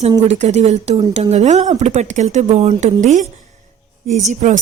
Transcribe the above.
గుడికి అది వెళ్తూ ఉంటాం కదా, అప్పుడు పట్టుకెళ్తే బాగుంటుంది. Easy process.